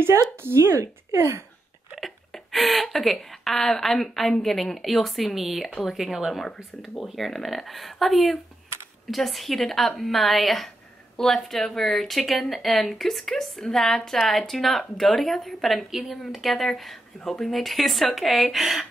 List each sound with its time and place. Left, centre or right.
0.4 s speech: right
2.0 s speech: centre